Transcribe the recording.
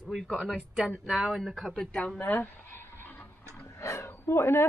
We've got a nice dent now in the cupboard down there. What on earth?